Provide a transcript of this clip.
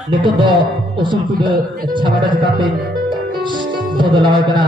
ᱱᱤᱛᱚᱜ ᱫᱚ ᱩᱥᱩᱞ ᱯᱤᱰᱟᱹ ᱪᱷᱟᱢᱰᱟ ᱪᱮᱛᱟᱱ ᱛᱮᱧ ᱵᱚᱫᱚᱞᱟᱣ ᱠᱟᱱᱟ।